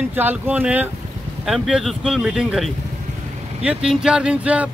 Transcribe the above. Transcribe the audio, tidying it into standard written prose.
चालकों ने MPS school meeting करी। ये 3-4 दिन से।